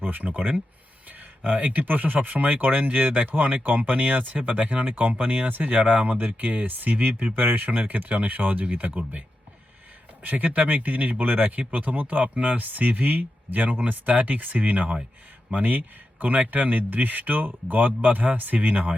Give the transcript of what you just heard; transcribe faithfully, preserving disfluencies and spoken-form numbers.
প্রশ্ন করেন। আহ, একটি প্রশ্ন সবসময় করেন যে দেখো, অনেক কোম্পানি আছে বা দেখেন, অনেক কোম্পানি আছে যারা আমাদেরকে সিভি প্রিপারেশনের ক্ষেত্রে অনেক সহযোগিতা করবে। সেক্ষেত্রে আমি একটি জিনিস বলে রাখি। প্রথমত, আপনার সিভি যেন কোনো স্ট্যাটিক সিভি না হয়, মানে কোনো একটা নির্দিষ্ট গদ বাঁধা সিভি না হয়।